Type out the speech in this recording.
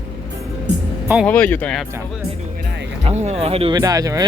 ห้อง power อยู่ตรงไหนครับอาจารย์ power ให้ดูไม่ได้ครับ อ้าวให้ดูไม่ได้ใช่ไหม